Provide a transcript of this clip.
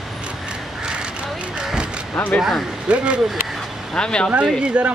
हाँ, wait, ma'am. Wait, wait, wait. हाँ, मैं आपसे जरा।